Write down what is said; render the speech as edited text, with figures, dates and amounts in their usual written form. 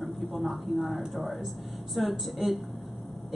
From people knocking on our doors. So it.